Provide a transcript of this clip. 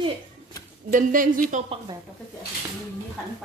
Den den zui to pak ve ka ti a mi khan.